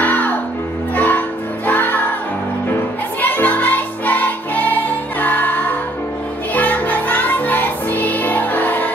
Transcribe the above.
Es gibt noch echte Kinder, die anders adressieren.